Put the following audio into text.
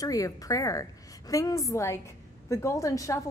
Of prayer. Things like the golden shovel.